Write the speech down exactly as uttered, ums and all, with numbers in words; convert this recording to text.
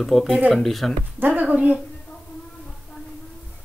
Of if condition. धर का करिए।